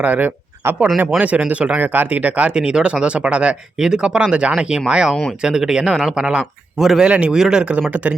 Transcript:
அப்போ உடனே புவனேஸ்வரி வந்து சொல்கிறாங்க கார்த்திகிட்ட, கார்த்தி நீ இதோட சந்தோஷப்படாத, இதுக்கப்புறம் அந்த ஜானகியும் மாயாவும் சேர்ந்துக்கிட்டு என்ன வேணாலும் பண்ணலாம். ஒருவேளை நீ உயிரோடு இருக்கிறது மட்டும் தெரிஞ்சு.